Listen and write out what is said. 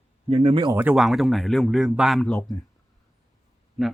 ยังนึกไม่ออกว่าจะวางไว้ตรงไหนเรื่องของเรื่องบ้านมันรกเนี่ย นะ